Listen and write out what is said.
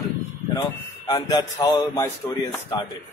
You know, and that's how my story has started.